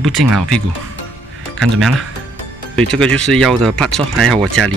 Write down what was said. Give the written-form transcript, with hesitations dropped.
不进来我屁股，看怎么样了？所以这个就是要的 parts 哦，还好我家里。